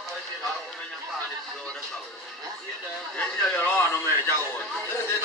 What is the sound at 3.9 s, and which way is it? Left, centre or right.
Music, left.